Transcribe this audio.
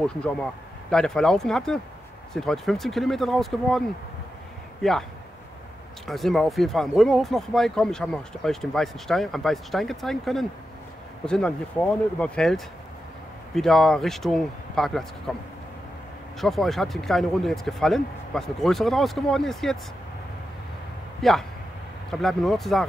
Wo ich mich auch mal leider verlaufen hatte. Sind heute 15 Kilometer draus geworden. Ja, da sind wir auf jeden Fall am Römerhof noch vorbeigekommen. Ich habe noch euch den Weißen Stein, am Weißen Stein zeigen können. Und sind dann hier vorne über dem Feld wieder Richtung Parkplatz gekommen. Ich hoffe, euch hat die kleine Runde jetzt gefallen, was eine größere draus geworden ist jetzt. Ja, da bleibt mir nur noch zu sagen.